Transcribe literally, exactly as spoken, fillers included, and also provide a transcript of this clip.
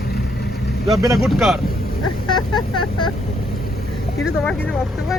You have been a good car. কিন্তু তোমার কিছু বক্তব্য?